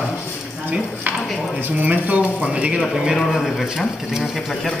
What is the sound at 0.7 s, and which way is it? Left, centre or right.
Speech, right.